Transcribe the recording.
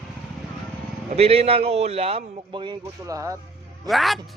Pabili ng ulam, mukbangin ko to lahat. What?